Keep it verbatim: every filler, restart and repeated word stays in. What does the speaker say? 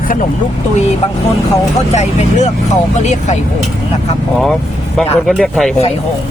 ขนมลูกตุยบางคนเขาเข้าใจเป็นเลือกเขาก็เรียกไข่หงส์นะครับ อ๋อ บางคนก็เรียกไข่หงส์ ไข่หงส์